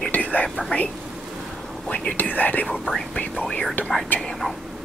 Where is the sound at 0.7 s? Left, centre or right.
Left.